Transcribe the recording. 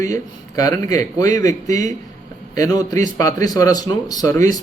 જોઈએ, કારણ કે કોઈ વ્યક્તિ એનો 30-35 વર્ષનો સર્વિસ.